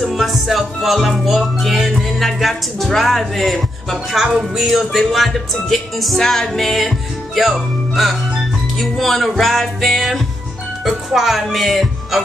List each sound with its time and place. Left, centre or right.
0.1 s speech: centre